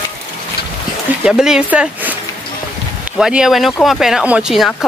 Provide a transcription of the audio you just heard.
You believe, sir? What day when you come up here, how much in a